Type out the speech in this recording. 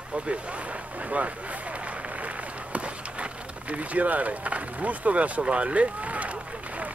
Va bene, guarda. Devi girare il busto verso valle.